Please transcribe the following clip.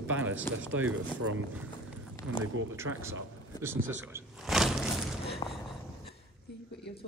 Ballast left over from when they brought the tracks up. Listen to this, guys. You've got your